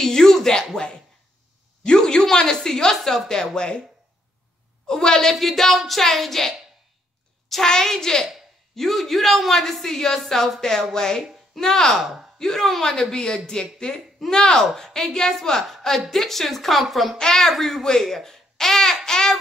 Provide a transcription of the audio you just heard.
You that way. You want to see yourself that way. Well, if you don't change it, change it. You don't want to see yourself that way. No. You don't want to be addicted. No. And guess what? Addictions come from everywhere.